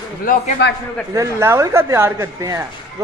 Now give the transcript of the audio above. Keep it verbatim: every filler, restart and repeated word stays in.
Block के बाद शुरू करते हैं। लेवल का तैयार करते हैं।